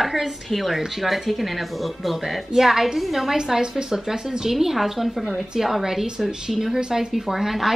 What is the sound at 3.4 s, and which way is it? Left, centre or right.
A woman's voice, centre.